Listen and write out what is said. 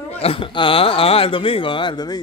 Ah, el domingo, el domingo.